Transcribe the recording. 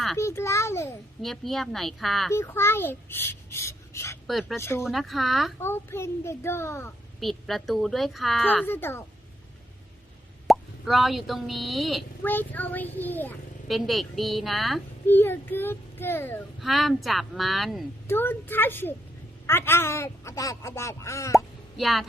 Speak louder. เงียบๆหน่อยค่ะ Be quiet. Shh, shh, shh. เปิดประตูนะคะ Open the door. ปิดประตูด้วยค่ะ Close the door. รออยู่ตรงนี้ Wait over here. เป็นเด็กดีนะ Be a good girl. ห้ามจับมัน Don't touch it. At, at, at, at, at, at. อย่า